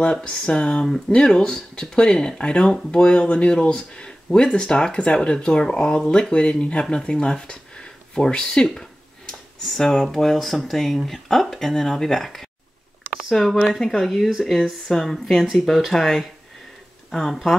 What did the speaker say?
Up some noodles to put in it. I don't boil the noodles with the stock because that would absorb all the liquid and you'd have nothing left for soup. So I'll boil something up and then I'll be back. So what I think I'll use is some fancy bow tie pasta.